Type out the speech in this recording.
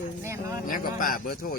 แน่นอน ยังก็ป้าเบอร์โทร